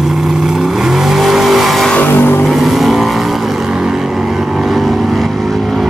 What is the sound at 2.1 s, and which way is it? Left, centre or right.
Vehicle, left.